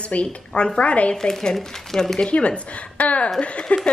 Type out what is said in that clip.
Week on Friday if they can, you know, be good humans.